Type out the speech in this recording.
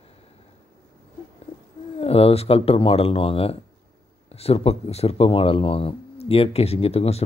அதாவது ஸ்கல்ப்டர் மாடல்னுவாங்க, சிற்ப மாடல்னுவாங்க. இயற்கை சிங்கத்துக்கும்.